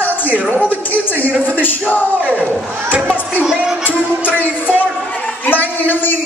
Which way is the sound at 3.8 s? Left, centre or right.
Left.